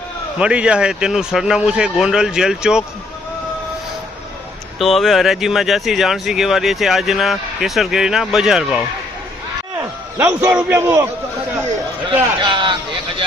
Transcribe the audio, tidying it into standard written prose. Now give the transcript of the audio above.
મળી જશે. તેનું સરનામું છે ગોંડલ જેલ ચોક. તો હવે હરાજીમાં જાસી, જાણસી કેવા રહે છે આજના કેસર કેરીના બજાર ભાવ. 900 રૂપિયા મૂક.